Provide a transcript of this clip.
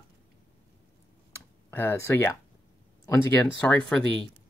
So yeah, once again, sorry for the